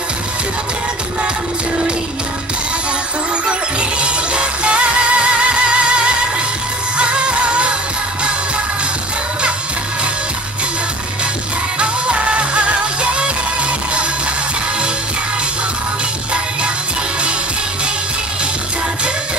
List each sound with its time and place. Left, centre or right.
4.0 s music: right
11.8 s music: right